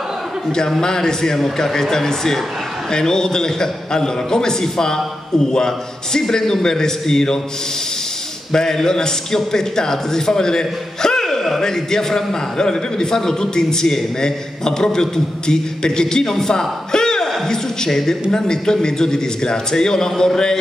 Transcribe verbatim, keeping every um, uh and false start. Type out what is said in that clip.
Minchia, a mare siamo qua, Caltanissetta. È inutile. Allora, come si fa U A? Si prende un bel respiro. Bello, una schioppettata, si fa vedere, ah, vedi, diaframmale. Allora vi prego di farlo tutti insieme, ma proprio tutti, perché chi non fa ah, gli succede un annetto e mezzo di disgrazia. Io non vorrei.